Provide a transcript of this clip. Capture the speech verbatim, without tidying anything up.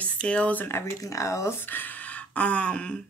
Sales and everything else. Um,